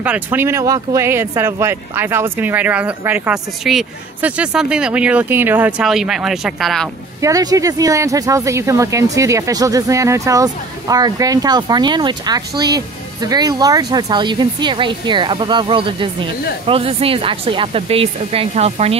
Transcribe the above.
About a 20-minute walk away instead of what I thought was going to be right across the street. So it's just something that when you're looking into a hotel, you might want to check that out. The other two Disneyland hotels that you can look into, the official Disneyland hotels, are Grand Californian, which actually is a very large hotel. You can see it right here up above World of Disney. World of Disney is actually at the base of Grand Californian.